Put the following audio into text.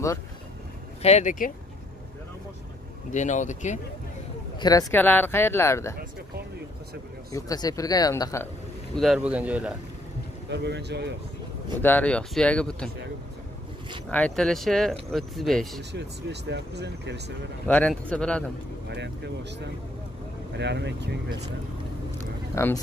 Bor. Qayerdiki? Denovniki. Kraskalari qayerlarda? Kraska polni yupqa sepilgan. Yuqqa sepilgan yo bunaqa udar bo'lgan joylar? Udar bo'lgan joyi yo'q. Udari yo'q, suyagi butun. Suyagi butun. Aytilishi 35. Aytilishi 35 deyapmiz, endi kelishtirib beramiz. Variant qilsa bo'ladimi? Variantga boshdan 1,5-2 ming bersa.